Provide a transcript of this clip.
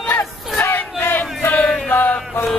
Send them to the